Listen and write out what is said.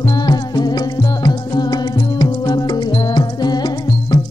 Make tok soh jua perase.